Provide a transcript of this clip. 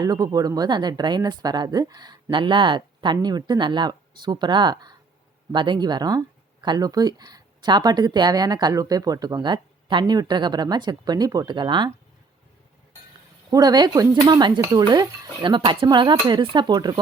கல்லுப்பு போடும்போது அந்த ட்ரைனஸ் வராது. நல்லா தண்ணி விட்டு நல்லா சூப்பராக வதங்கி வரும். கல்லுப்பு சாப்பாட்டுக்கு தேவையான கல்லுப்பே போட்டுக்கோங்க. தண்ணி விட்டதுக்கப்புறமா செக் பண்ணி போட்டுக்கலாம். கூடவே கொஞ்சமாக மஞ்சத்தூள், நம்ம பச்சை மிளகா பெருசாக போட்டிருக்கோம்.